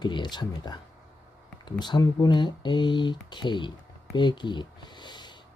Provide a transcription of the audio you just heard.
길이의 차입니다. 그럼 3분의 AK 빼기.